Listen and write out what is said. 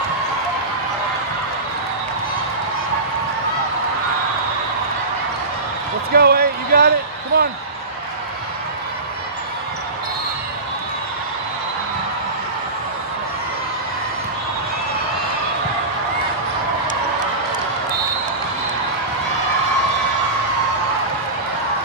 Let's go, 8. You got it. Come on.